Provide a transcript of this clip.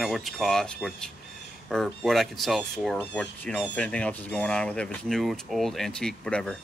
What's cost, what I can sell for, what, you know, if anything else is going on with it, if it's new, it's old, antique, whatever.